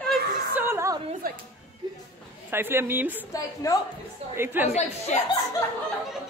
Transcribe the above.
It was just so loud. It was like, Tager I flere memes? Like nope. Ikke flere I was like, shit.